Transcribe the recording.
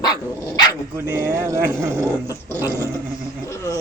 กูแน่นะ